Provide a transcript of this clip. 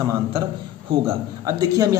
समांतर होगा। अब देखिए हम।